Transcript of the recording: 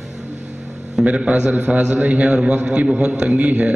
मेरे पास अल्फाज नहीं है और वक्त की बहुत तंगी है।